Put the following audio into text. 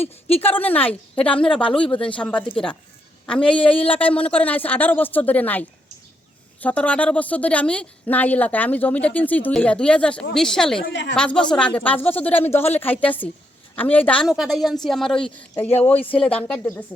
কি কারণে নাই এটা আপনারা ভালোই বোঝেন সাংবাদিকেরা। আমি এই এলাকায় মনে করেন আজ 18 বছর ধরে নাই, 17-18 বছর ধরে আমি নাই এলাকায়। আমি জমিটা কিনছি 2020 সালে, 5 বছর আগে। 5 বছর ধরে আমি দহলে খাইতে আসি। আমি এই ধানও কাটাই আনছি, আমার ওই ছেলে ধান কাটতে দিয়েছে।